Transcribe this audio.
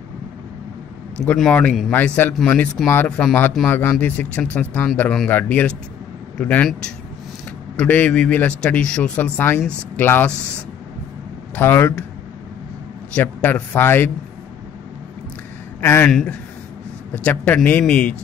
Good morning, myself Manish Kumar from Mahatma Gandhi Shikshan Sansthan, Darbhanga. Dear student, today we will study social science class 3rd, chapter 5, and the chapter name is